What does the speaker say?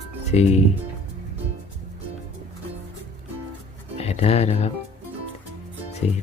4 8 5 นะครับ 4